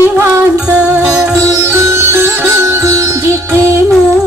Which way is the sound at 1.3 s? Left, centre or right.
Right.